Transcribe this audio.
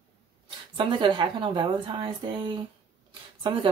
Something could happen on Valentine's Day. Something could